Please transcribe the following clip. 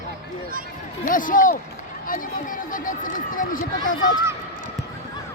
Jasiu! A nie mogę rozegrać sobie z tyłem i się pokazać?